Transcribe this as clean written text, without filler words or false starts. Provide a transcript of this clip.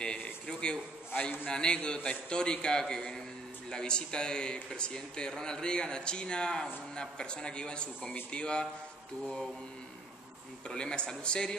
Creo que hay una anécdota histórica que en la visita del presidente Ronald Reagan a China, una persona que iba en su comitiva tuvo un problema de salud serio.